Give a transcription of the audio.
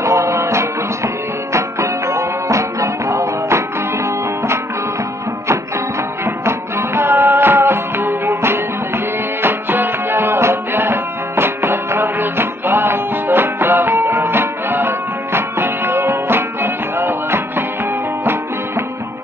Наступит вечер, я опять отправлюсь спать, чтоб завтра встать. Все сначала.